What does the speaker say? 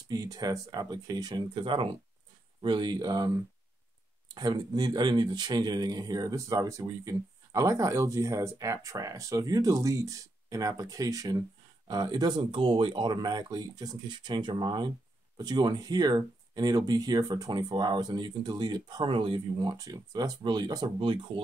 Speed test application because I don't really I didn't need to change anything in here. This is obviously where you can, I like how LG has AppTrash. So if you delete an application, it doesn't go away automatically just in case you change your mind. But you go in here and it'll be here for 24 hours and you can delete it permanently if you want to. So that's a really cool